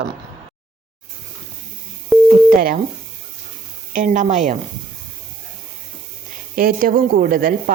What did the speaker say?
ഉത്തരം എണ്ണമയം. ഏറ്റവും കൂടുതൽ.